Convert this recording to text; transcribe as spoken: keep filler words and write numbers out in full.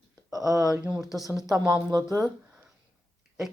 Yumurtasını tamamladı.